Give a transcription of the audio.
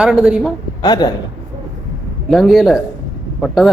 யாருன்னு தெரியுமா? இலங்கையில பட்டத.